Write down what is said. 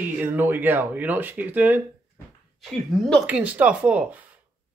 Is a naughty girl. You know what she keeps doing? She keeps knocking stuff off.